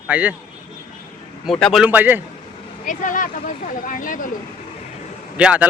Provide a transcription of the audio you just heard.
पाहिजे मोठा बलून पाहिजे. ए चला आता बस झालं, आणलाय बलून. घ्या आता.